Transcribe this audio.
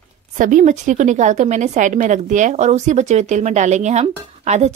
सभी मछली को निकालकर मैंने साइड में रख दिया है और उसी बचे हुए तेल में डालेंगे हम आधा।